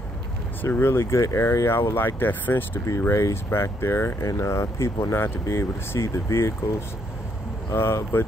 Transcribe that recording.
It's a really good area. I would like that fence to be raised back there and people not to be able to see the vehicles. But